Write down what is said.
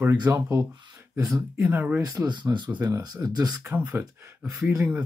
For example, there's an inner restlessness within us, a discomfort, a feeling that